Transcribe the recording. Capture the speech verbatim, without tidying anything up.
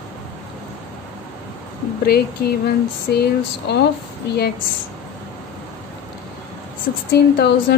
Break even sales of X sixteen thousand.